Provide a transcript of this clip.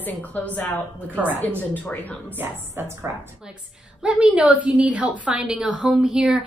And close out with these inventory homes. Yes, that's correct. Let me know if you need help finding a home here.